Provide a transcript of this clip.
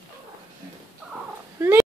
Не.